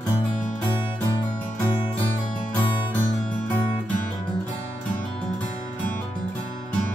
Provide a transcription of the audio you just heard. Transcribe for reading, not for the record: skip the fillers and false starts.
(no speech)